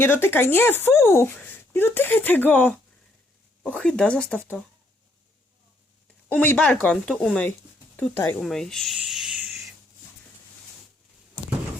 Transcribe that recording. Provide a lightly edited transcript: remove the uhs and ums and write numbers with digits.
Nie dotykaj, nie, fu! Nie dotykaj tego! Ochyda, zostaw to. Umyj balkon, tu umyj. Tutaj umyj. Sz.